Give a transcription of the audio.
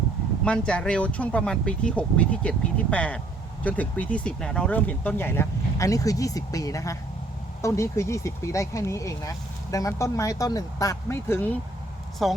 มันจะเร็วช่วงประมาณปีที่ 6 ปีที่ 7 ปีที่ 8 จนถึงปีที่ 10เนี่ยเราเริ่มเห็นต้นใหญ่แล้ว อันนี้คือ 20 ปีนะคะ ต้นนี้คือ 20 ปีได้แค่นี้เองนะ ดังนั้นต้นไม้ต้นหนึ่งตัดไม่ถึง 2